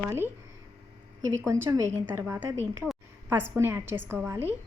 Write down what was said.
ఇవి కొంచెం వేగిన తర్వాత దీంట్లో పసుపుని యాడ్ చేసుకోవాలి.